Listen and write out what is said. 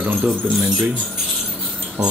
Periodontal membrane.